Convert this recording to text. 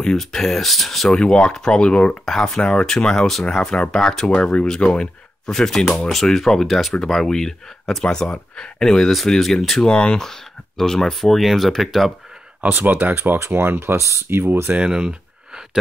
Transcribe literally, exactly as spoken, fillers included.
He was pissed. So he walked probably about half an hour to my house and a half an hour back to wherever he was going for fifteen dollars. So he was probably desperate to buy weed. That's my thought. Anyway, this video is getting too long. Those are my four games I picked up. I also bought the Xbox One plus Evil Within and